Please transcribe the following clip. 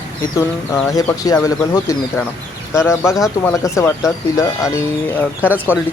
इथून हे पक्षी अवेलेबल होतील मित्रांनो. तर बघा तुम्हाला कसं वाटतात पिलं आणि खरंच क्वालिटी.